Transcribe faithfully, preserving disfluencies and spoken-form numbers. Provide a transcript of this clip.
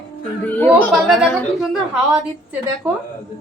গোপালদা দেখো কি সুন্দর হাওয়া দিচ্ছে দেখো।